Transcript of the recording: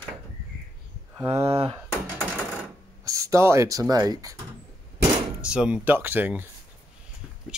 I started to make some ducting, which